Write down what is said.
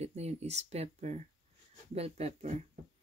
Na yun is pepper, bell pepper.